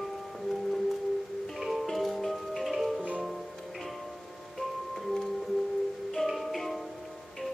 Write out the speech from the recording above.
(no speech)